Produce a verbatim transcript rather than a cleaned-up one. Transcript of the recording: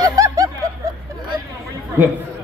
Look.